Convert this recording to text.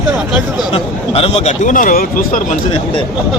అరే మా గట్టిగా ఉన్నారు, చూస్తారు మనిషిని ఎప్పుడే.